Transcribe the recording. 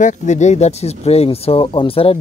The day that she's praying, so on Saturday.